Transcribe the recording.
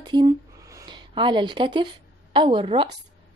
على الكتف أو الرأس.